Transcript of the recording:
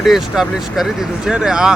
Establish કરી દીધું છે અને આ.